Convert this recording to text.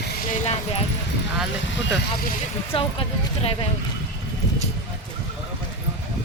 लय लांब आहे अजून. आलं कुठं? अजून तिथं चौकात उतराय बाय.